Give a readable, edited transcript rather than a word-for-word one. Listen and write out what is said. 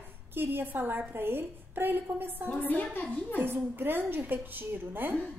queria falar para ele começar a ação. 40 dias? Fez um grande retiro, né?